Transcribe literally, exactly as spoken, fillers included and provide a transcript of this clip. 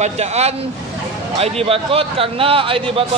Bacaan I D barcode karena I D barcode.